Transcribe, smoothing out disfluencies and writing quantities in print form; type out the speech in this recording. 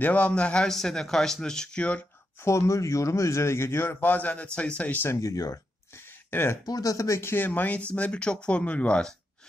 Devamlı her sene karşımıza çıkıyor. Formül yorumu üzere geliyor. Bazen de sayısal işlem geliyor. Evet, burada tabii ki manyetizmada birçok formül var.